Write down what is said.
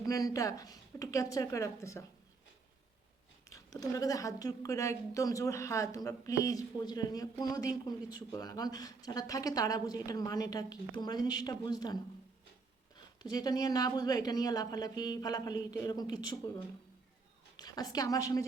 মুভমেন্টটা একটু ক্যাপচার করে রাখতে চাও। তো তোমরা কাছে হাত জোর করে, একদম জোর হাত, তোমরা প্লিজ ফৌজিরা নিয়ে কোনো দিন কোনো কিছু করো না, কারণ যারা থাকে তারা বুঝে এটার মানেটা কী, তোমরা জিনিসটা বুঝতে না। তো যেটা নিয়ে না বুঝবে এটা নিয়ে লাফালাফি ফালাফালি এটা এরকম কিচ্ছু করো না। আজকে আমার সামনে।